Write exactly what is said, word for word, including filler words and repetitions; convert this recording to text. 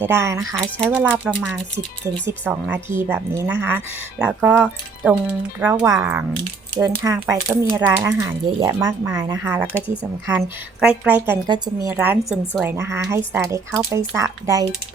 ก็ได้นะคะ ใช้เวลาประมาณ สิบถึงสิบสอง นาทีแบบนี้นะคะ แล้วก็ตรงระหว่างเดินทางไปก็มีร้านอาหารเยอะแยะมากมายนะคะ แล้วก็ที่สำคัญใกล้ๆกันก็จะมีร้านเสริมสวยนะคะ ให้สตาร์ได้เข้าไปสระไดร์